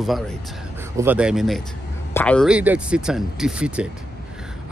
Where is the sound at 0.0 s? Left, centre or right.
Centre.